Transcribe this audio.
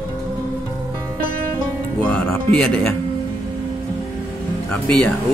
Wah, rapi ya, Dek ya. Rapi ya.